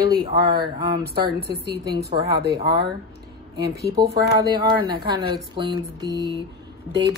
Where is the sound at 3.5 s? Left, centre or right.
Right.